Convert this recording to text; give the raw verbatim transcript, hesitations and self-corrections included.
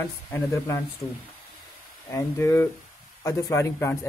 And other plants too, and uh, other flowering plants.